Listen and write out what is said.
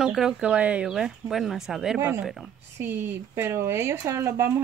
No creo que vaya a llover. Bueno, a saber, bueno, va, pero... Sí, pero ellos solo los vamos